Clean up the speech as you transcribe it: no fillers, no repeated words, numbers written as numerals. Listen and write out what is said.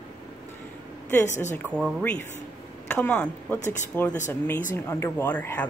This is a coral reef. Come on, let's explore this amazing underwater habitat.